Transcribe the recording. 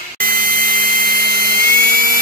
(no speech)